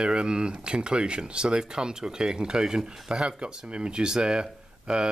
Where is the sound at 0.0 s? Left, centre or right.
Right.